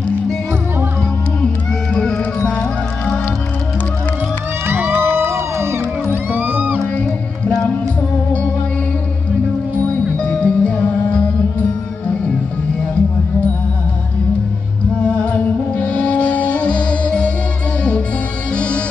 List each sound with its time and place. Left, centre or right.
2.0 s music: centre
4.6 s music: right
6.3 s music: right
7.0 s music: left
10.1 s music: centre
15.0 s music: centre
18.5 s music: centre